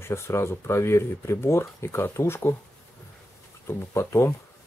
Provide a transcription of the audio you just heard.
Сейчас сразу проверю и прибор, и катушку, чтобы потом